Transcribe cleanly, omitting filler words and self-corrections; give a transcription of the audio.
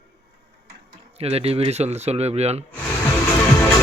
এদের ডিভিডি চলবে এভরিওয়ান।